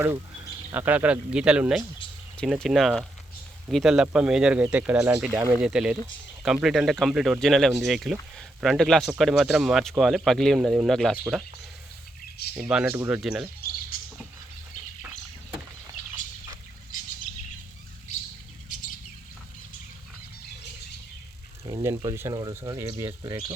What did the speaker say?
అక్కడక్కడ గీతలు ఉన్నాయి, చిన్న చిన్న గీతలు తప్ప మేజర్గా అయితే ఇక్కడ ఎలాంటి డ్యామేజ్ అయితే లేదు. కంప్లీట్ అంటే కంప్లీట్ ఒరిజినలే ఉంది vehicle. Front glass ఒక్కటి మాత్రం మార్చుకోవాలి, పగిలి ఉన్నది ఉన్న గ్లాస్ కూడా. ఈ బానెట్ కూడా original. Engine position కూడా వస్తుంది, ABS brake.